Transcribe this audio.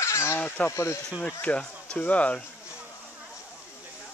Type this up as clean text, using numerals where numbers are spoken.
Ja, jag tappade lite för mycket, tyvärr.